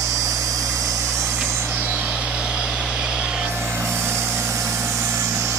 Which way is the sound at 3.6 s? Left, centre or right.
Right.